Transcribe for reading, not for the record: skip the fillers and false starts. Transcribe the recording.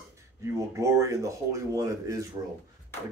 You will glory in the Holy One of Israel.